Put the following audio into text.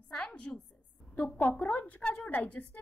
And juices. तो cockroach का जो डाइजेस्टिव